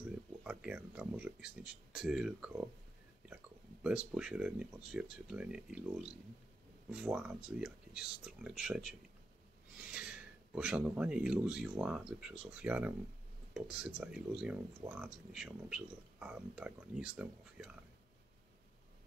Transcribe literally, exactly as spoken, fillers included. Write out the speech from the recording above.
U agenta może istnieć tylko jako bezpośrednie odzwierciedlenie iluzji władzy jakiejś strony trzeciej. Poszanowanie iluzji władzy przez ofiarę podsyca iluzję władzy niesioną przez antagonistę ofiary.